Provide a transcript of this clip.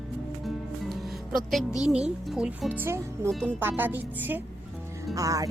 প্রত্যেক দিনই ফুল ফুটছে, নতুন পাতা দিচ্ছে। আর